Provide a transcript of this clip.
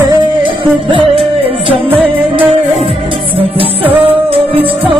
Тебе за мене, своята собич.